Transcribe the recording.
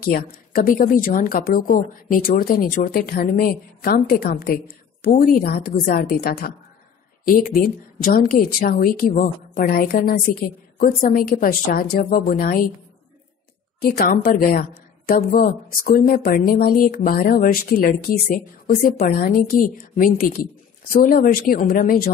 किया। कभी कभी जॉन कपड़ों को निचोड़ते निचोड़ते ठंड में कांपते कांपते पूरी रात गुजार देता था। एक दिन जॉन की इच्छा हुई कि वह पढ़ाई करना सीखे। कुछ समय के पश्चात जब वह बुनाई के काम पर गया, तब वह स्कूल में पढ़ने वाली एक 12 वर्ष की लड़की से उसे पढ़ाने की विनती की। 16 वर्ष की उम्र में।